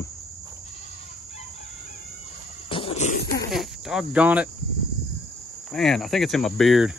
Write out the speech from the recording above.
Doggone it. Man, I think it's in my beard.